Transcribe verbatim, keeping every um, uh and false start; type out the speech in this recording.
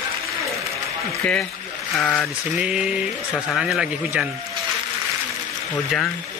Oke, uh, di sini suasananya lagi hujan. Hujan.